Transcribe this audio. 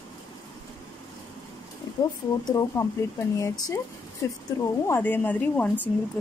இப்போ fourth row complete பண்ணியாச்சு. Fifth ரோவும் அதே மாதிரி 1 சிங்கிள்.